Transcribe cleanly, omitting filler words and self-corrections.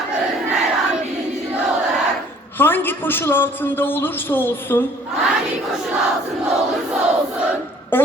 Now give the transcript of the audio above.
Hangi koşul altında olursa olsun.